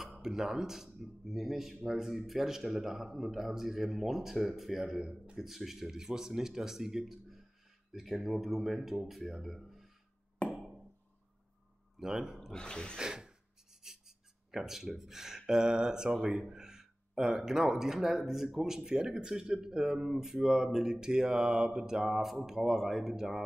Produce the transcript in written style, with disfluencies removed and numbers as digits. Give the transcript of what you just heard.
Benannt, nämlich weil sie Pferdeställe da hatten und da haben sie Remonte-Pferde gezüchtet. Ich wusste nicht, dass die gibt. Ich kenne nur Blumento-Pferde. Nein? Okay. Ganz schlimm. Sorry. Genau, die haben da diese komischen Pferde gezüchtet für Militärbedarf und Brauereibedarf.